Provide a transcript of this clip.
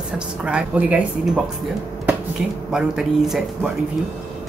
Subscribe. Okay guys, ini box dia. Okay, baru tadi Z buat review.